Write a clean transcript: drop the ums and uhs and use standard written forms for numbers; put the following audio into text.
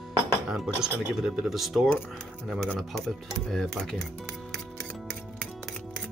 And we're just going to give it a bit of a stir, and then we're going to pop it back in.